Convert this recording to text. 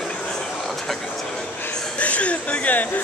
I'm not gonna do it. Okay.